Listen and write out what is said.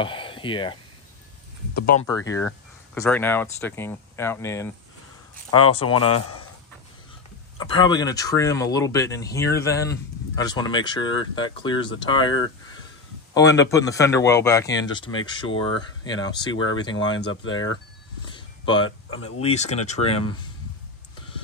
Yeah, the bumper here, because right now it's sticking out and in. I also want to, I'm probably going to trim a little bit in here then. I just want to make sure that clears the tire. I'll end up putting the fender well back in just to make sure, you know, see where everything lines up there. But I'm at least going to trim.